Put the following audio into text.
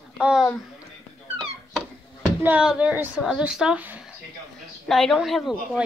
Now there is some other stuff. Now I don't have a light.